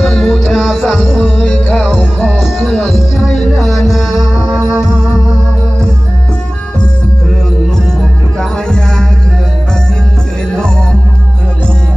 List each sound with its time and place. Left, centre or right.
0.0 s music: centre
1.2 s music: left
2.0 s music: centre
2.7 s music: centre
3.2 s music: centre
8.4 s music: centre
10.5 s music: centre